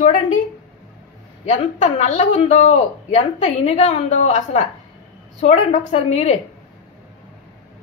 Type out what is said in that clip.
చూడండి ఎంత నల్లగా ఉందో, ఎంత ఇనుగా ఉందో అసలు. చూడండి ఒకసారి మీరే.